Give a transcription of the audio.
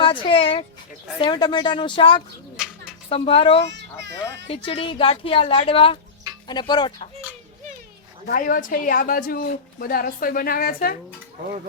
આ છે સેવ ટમેટાનું શાક, સંભારો, ખીચડી, ગાંઠિયા, લાડવા અને પરોઠા. ભાઈઓ છે એ આ બાજુ બધા રસોઈ બનાવે છે.